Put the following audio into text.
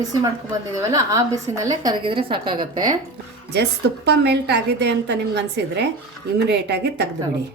ಬಿಸಿ ಮಾಡ್ಕೊಂಡು ಬಂದಿದ್ದೀವಲ್ಲ, ಆ ಬಿಸಿನಲ್ಲೇ ಕರಗಿದ್ರೆ ಸಾಕಾಗತ್ತೆ. ಜಸ್ಟ್ ತುಪ್ಪ ಮೆಲ್ಟ್ ಆಗಿದೆ ಅಂತ ನಿಮ್ಗೆ ಅನಿಸಿದರೆ ಇಮಿಡಿಯೇಟಾಗಿ ತೆಗೆದು ಬಿಡಿ.